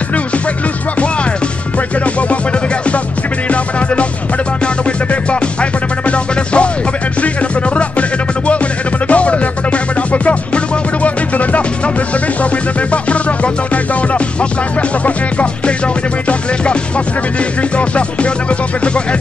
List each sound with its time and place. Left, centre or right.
3.4 s music: left
5.3 s music: left
9.0 s music: left
12.9 s music: left
17.7 s music: left